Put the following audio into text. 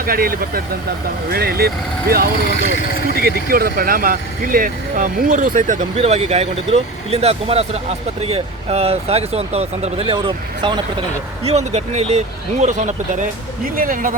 ಗಾಡಿಯಲ್ಲಿ ಬರ್ತಾ ಇದ್ದಂಥ ವೇಳೆಯಲ್ಲಿ ಅವರು ಒಂದು ಸ್ಕೂಟಿಗೆ ಡಿಕ್ಕಿ ಹೊಡೆದ ಪರಿಣಾಮ ಇಲ್ಲಿ ಮೂವರು ಸಹಿತ ಗಂಭೀರವಾಗಿ ಗಾಯಗೊಂಡಿದ್ದರು. ಇಲ್ಲಿಂದ ಕುಮಾರಸ್ವಾಮಿ ಆಸ್ಪತ್ರೆಗೆ ಸಾಗಿಸುವಂಥ ಸಂದರ್ಭದಲ್ಲಿ ಅವರು ಸಾವನ್ನಪ್ಪಿರ್ತಕ್ಕಂಥದ್ದು. ಈ ಒಂದು ಘಟನೆಯಲ್ಲಿ ಮೂವರು ಸಾವನ್ನಪ್ಪಿದ್ದಾರೆ. ಇಲ್ಲಿ ನಡೆದ.